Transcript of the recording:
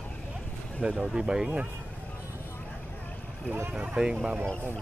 Đây đồ đi biển nè, du lịch Hà Tiên 31.